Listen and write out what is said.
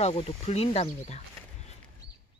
라고도 불린답니다.